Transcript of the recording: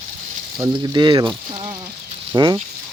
வந்துக்கிட்டே இருக்கிறோம். ம்.